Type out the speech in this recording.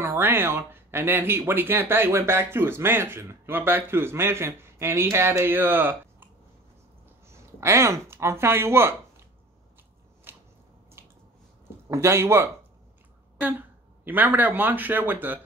Around, and then when he came back, he went back to his mansion. He went back to his mansion, and he had a, and I'm telling you what. You remember that one shit with the